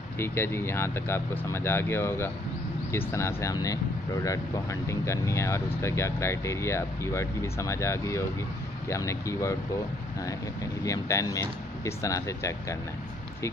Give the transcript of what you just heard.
ठीक है जी, यहाँ तक आपको समझ आ गया होगा किस तरह से हमने प्रोडक्ट को हंटिंग करनी है और उसका क्या क्राइटेरिया। अब कीवर्ड की भी समझ आ गई होगी कि हमने कीवर्ड को हीलियम 10 में किस तरह से चेक करना है। ठीक।